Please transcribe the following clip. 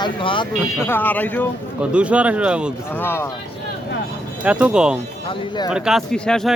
200-250 টাকা বলতেছে। এত কম? মানে কাজ কি শেষ হয়ে?